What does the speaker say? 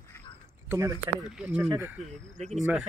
तो अच्छा नहीं देती, अच्छा देती है ये भी, लेकिन इसका।